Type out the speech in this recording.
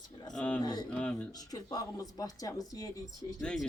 Amin, amin. Şükür bağımız, bahçemiz, yeri içi. Ne.